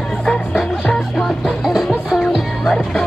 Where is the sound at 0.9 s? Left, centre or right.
Centre.